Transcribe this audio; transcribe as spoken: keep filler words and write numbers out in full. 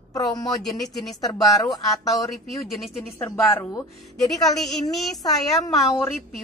Promo jenis-jenis terbaru atau review jenis-jenis terbaru. Jadi kali ini saya mau review.